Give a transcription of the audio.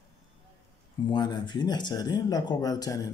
Moins l'infini حتى لين la courbe عاوتاني.